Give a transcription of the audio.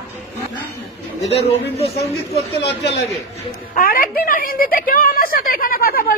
এদের রবীন্দ্রসঙ্গীত করতে লজ্জা লাগে। আরেকদিনও হিন্দিতে কেউ আমার সাথে এখানে কথা বলবে।